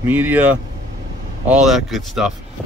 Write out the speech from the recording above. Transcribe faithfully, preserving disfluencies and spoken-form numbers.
Media, all that good stuff.